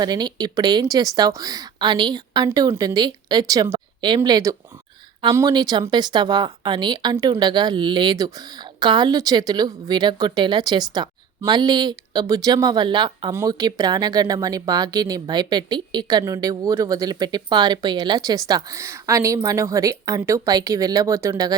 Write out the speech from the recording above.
ఇప్పుడు ఏం చేస్తావు అని అంటూ ఉంటుంది హెచ్ఎం. ఏం లేదు, అమ్ముని చంపేస్తావా అని అంటూ ఉండగా, లేదు, కాళ్ళు చేతులు విరగ్గొట్టేలా చేస్తా. మళ్ళీ బుజ్జమ్మ వల్ల అమ్ముకి ప్రాణగండమని బాగీని భయపెట్టి ఇక్కడ నుండి ఊరు వదిలిపెట్టి పారిపోయేలా చేస్తా అని మనోహరి అంటూ పైకి వెళ్ళబోతుండగా.